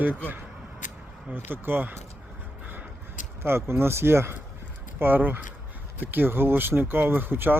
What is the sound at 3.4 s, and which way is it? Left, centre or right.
Speech, right.